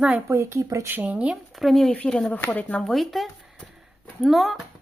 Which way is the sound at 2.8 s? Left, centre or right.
Centre.